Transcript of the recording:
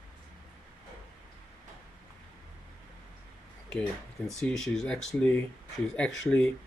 Okay, you can see she's actually